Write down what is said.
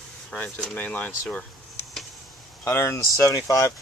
Right into the mainline sewer. 175.